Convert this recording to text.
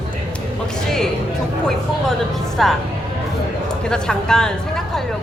역시 좋고 이쁜 거는 비싸. 그래서 잠깐 생각하려고.